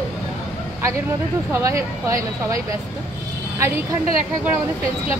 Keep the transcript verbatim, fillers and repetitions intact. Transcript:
আগের মতো তো সবাই হয় না, সবাই ব্যস্ত। আর এইখানটা দেখা একবার আমাদের ফ্রেন্ডস ক্লাব।